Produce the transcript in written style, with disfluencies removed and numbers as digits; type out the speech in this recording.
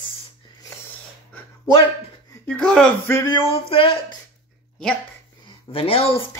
What? You got a video of that? Yep. Vanelle's.